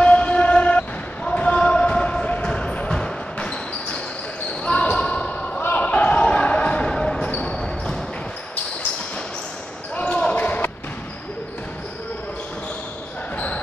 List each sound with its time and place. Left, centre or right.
0.0 s basketball bounce: left
5.6 s basketball bounce: left; by 8.0 s centre
9.9 s basketball bounce: left